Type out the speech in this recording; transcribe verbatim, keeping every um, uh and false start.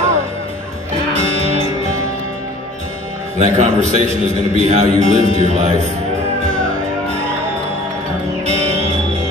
And that conversation is gonna be how you lived your life.